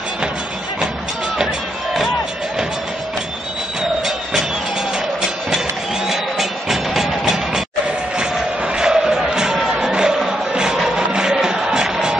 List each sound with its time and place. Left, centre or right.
6.0 s music: centre
8.7 s music: centre